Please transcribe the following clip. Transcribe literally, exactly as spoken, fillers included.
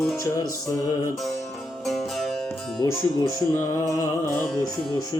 Uçarsın. Boşu boşuna, boşu boşuna.